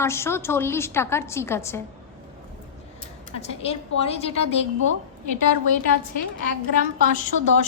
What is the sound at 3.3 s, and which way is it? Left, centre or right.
A woman's voice, centre.